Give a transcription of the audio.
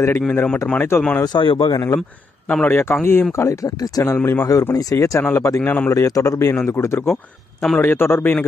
அதிரடி மிந்திரம் மற்றும் அனைத்து விதமான விவசாய உபகரணங்களும் நம்மளுடைய காங்கேயம் காலை டிராக்டர் சேனல் மூலியமாக விற்பனை செய்ய சேனலில் பார்த்தீங்கன்னா நம்மளுடைய தொடர்பு எண் வந்து கொடுத்துருக்கோம். நம்மளுடைய தொடர்பு எண்ணுக்கு.